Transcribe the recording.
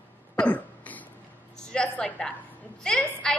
Boom. Just like that. This I